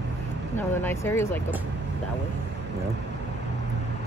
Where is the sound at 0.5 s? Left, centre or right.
Centre.